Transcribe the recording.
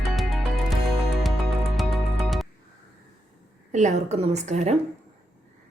എല്ലാവർക്കും നമസ്കാരം.